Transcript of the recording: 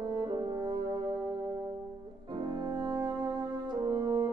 (no speech)